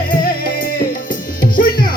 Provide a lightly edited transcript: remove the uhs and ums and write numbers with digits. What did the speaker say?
শুই না।